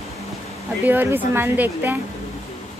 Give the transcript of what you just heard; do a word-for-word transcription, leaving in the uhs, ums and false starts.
अभी और भी सामान देखते हैं।